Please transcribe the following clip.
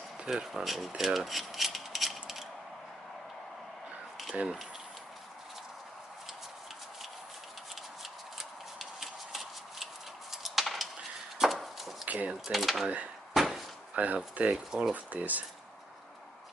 Third one in there. Then okay, and then I have take all of these.